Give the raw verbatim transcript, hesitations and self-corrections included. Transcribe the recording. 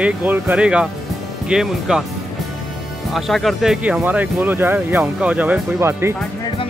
एक गोल करेगा गेम उनका। आशा करते हैं कि हमारा एक गोल हो जाए या उनका हो जाए, कोई बात नहीं।